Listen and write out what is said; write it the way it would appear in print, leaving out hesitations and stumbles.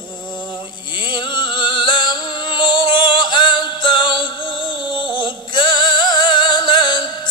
إلا امرأته كانت.